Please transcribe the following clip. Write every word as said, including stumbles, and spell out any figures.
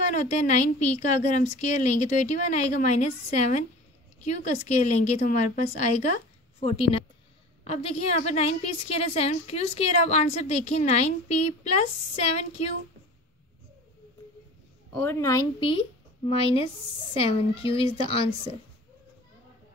One होता है। Nine P का अगर हम स्क्वायर लेंगे तो एटी वन आएगा, minus seven Q का स्क्वायर लेंगे तो हमारे पास आएगा फोर्टी नाइन। अब देखिए यहाँ पर nine P square है, seven Q square. अब आंसर देखिए nine p plus seven q और nine p minus seven q is the answer.